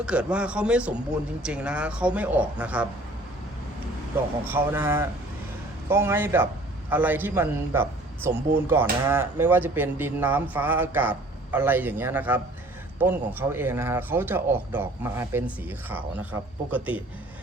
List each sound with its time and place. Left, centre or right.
0.0 s a man's voice: centre
4.4 s a man's voice: centre